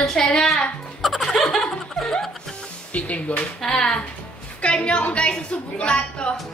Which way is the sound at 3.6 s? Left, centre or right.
Centre.